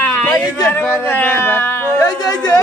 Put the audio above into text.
ভাই, এই যে, এই যে, এই যে।